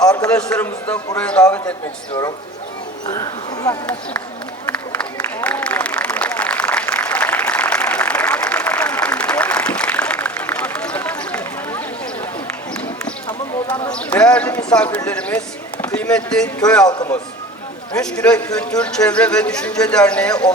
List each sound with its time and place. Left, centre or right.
0.0 s a sound: centre
0.3 s a man's voice: centre
3.1 s speech: centre
4.6 s a sound: centre
5.4 s applause: centre
13.9 s clip-clop: centre
14.9 s speech: centre
16.8 s speech: centre
17.9 s a man's voice: centre